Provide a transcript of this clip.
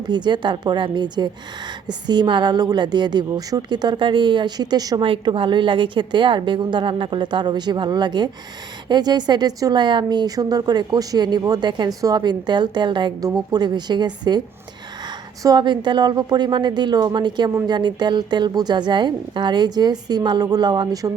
ভিজে তারপরে আমি এই যে সিম আর আলুগুলা দিয়ে দিব। শুটকি তরকারি শীতের সময় একটু ভালোই লাগে খেতে, আর বেগুন রান্না করলে তো আরও বেশি ভালো লাগে। এই যে এই সাইডের চুলায় আমি সুন্দর করে কষিয়ে নিব। দেখেন সোয়াবিন তেলটা একদম উপরে ভেসে গেছে। সোয়াবিন তেল অল্প পরিমাণে দিল মানে কেমন জানি তেল তেল বোঝা যায়। আর এই যে সিম আলুগুলাও আমি সুন্দর।